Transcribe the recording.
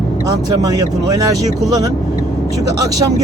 antrenman yapın. O enerjiyi kullanın. Çünkü akşam